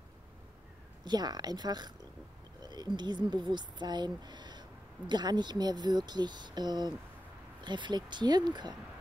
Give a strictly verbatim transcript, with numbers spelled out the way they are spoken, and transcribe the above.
ja, einfach in diesem Bewusstsein gar nicht mehr wirklich äh, reflektieren können.